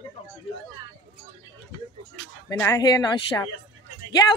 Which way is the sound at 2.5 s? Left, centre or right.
Centre.